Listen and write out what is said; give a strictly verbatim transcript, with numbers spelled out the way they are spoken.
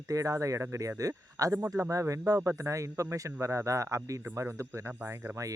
தேடாத இடம் கிடையாது. அது மட்டும் இல்லாம வெண்பாவை பத்தின இன்ஃபர்மேஷன் வராதா அப்படின்ற மாதிரி வந்து பார்த்தீங்கன்னா பயங்கரமா.